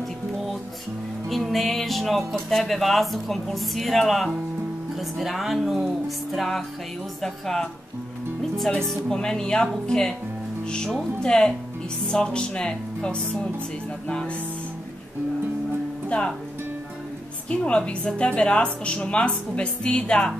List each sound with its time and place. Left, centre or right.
1.3 s music: centre
2.3 s a woman's voice: centre
16.1 s a woman's voice: centre
17.5 s a woman's voice: centre